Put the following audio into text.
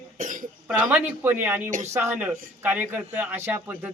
प्रामाणिकपणे आणि उत्साहानं कार्यकर्ते अशा पद्धती.